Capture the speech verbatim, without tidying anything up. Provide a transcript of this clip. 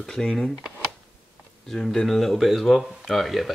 Cleaning. Zoomed in a little bit as well. All right, yeah,